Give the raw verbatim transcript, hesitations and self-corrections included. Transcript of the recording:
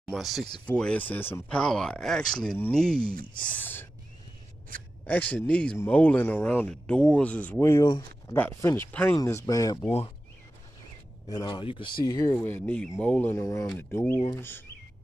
My sixty-four S S Impala actually needs actually needs molding around the doors as well. I got to finish painting this bad boy. And uh, you can see here where it need molding around the doors.